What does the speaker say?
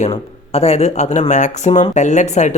ചെയ്യണം. അതായത് അതിനെ മാക്സിമം പെല്ലറ്റ്സ് ആയിട്ട്